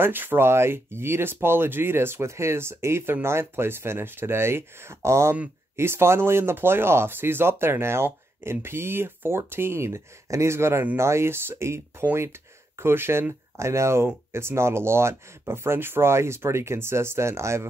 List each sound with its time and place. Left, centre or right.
0.0 s speech: right